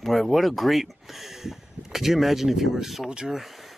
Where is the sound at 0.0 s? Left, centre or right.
Centre.